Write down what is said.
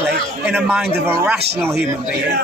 In a mind of a rational human being.